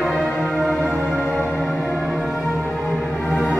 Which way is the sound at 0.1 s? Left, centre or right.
Centre.